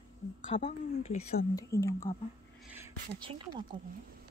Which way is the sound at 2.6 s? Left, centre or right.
Centre.